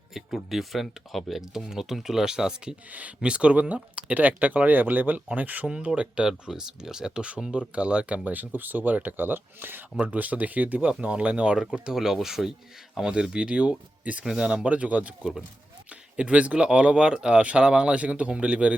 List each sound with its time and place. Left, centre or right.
0.1 s speech: centre; by 5.6 s right
5.6 s speech: centre
8.2 s speech: right
10.0 s speech: right
10.9 s speech: right
14.3 s speech: centre
14.6 s speech: right
15.2 s speech: centre
16.1 s speech: right